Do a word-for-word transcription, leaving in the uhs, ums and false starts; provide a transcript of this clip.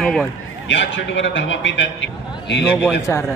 No ball. या चेंडूवर धावा मिळतात. नो बॉल, चार रन.